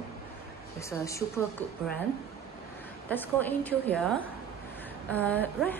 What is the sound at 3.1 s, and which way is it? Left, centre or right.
A woman's voice, centre.